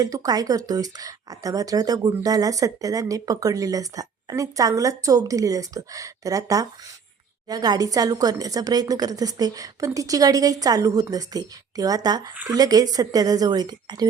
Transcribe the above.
तू काय करतोयस? आता मात्र त्या गुंडाला सत्यदाने पकडलेलं असतं आणि चांगला चोप दिलेला असतो. तर आता त्या गाडी चालू करण्याचा प्रयत्न करत असते, पण तिची गाडी काही चालू होत नसते. तेव्हा आता ती लगेच सत्यादाजवळ येते आणि.